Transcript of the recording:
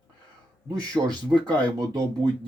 Ну що ж, звикаємо до буднів.